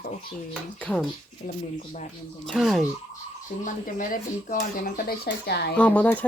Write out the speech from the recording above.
ก็โอเคนะ ครับ ละหมื่นกว่าบาทหมื่นกว่าบาท ใช่ ถึงมันจะไม่ได้เป็นก้อนแต่มันก็ได้ใช้จ่าย อ้าวมาได้ใช้